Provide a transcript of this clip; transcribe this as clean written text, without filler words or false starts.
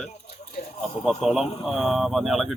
അപ്പോൾ 10ഓളം പന്നികളെ.